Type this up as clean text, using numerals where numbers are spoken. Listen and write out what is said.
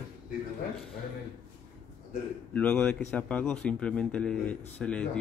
Luego de que se apagó, simplemente se le dio.